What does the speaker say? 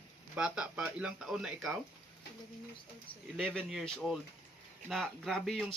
Bata pa, ilang taon na ikaw? 11 years old, sir. 11 years old. Na grabe yung